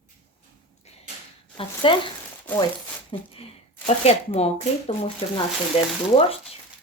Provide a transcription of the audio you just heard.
А це ось пакет мокрий, тому що в нас йде дощ.